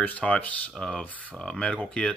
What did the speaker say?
Various types of medical kits.